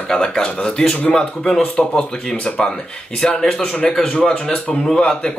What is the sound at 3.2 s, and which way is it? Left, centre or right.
A man's voice, left.